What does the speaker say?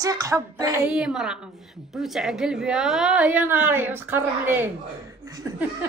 حبي. هي امرأة حبي وتاع قلبي، يا ناري وتقرب ليه.